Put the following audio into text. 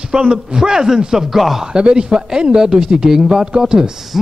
From the presence of God. Da werde ich verändert durch die Gegenwart Gottes.